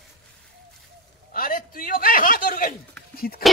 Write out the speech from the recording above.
আরে তুইও গায়ে হাত ধরু কেন?